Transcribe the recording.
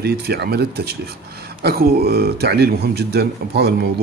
في عمل التجليخ. اكو تعليل مهم جدا بهذا الموضوع.